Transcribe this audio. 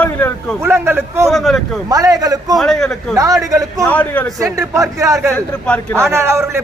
கோவில்களுக்கும், குளங்களுக்கும், குளங்களுக்கும், மலைகளுக்கும், மலைகளுக்கும், நாடுகளுக்கும் நாடுகளுக்கும் சென்று பார்க்கிறார்கள். சென்று பார்க்கிறார்கள். ஆனால் அவர்களுடைய